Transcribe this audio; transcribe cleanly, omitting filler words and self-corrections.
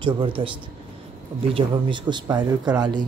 ज़बरदस्त। अभी जब हम इसको स्पाइरल करा लेंगे।